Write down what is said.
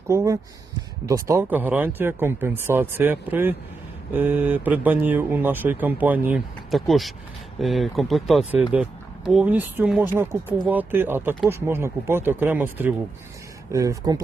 Доставка, гарантія, компенсація при придбанні у нашій компанії. Також комплектація йде повністю, можна купувати, а також можна купувати окремо стрілу. В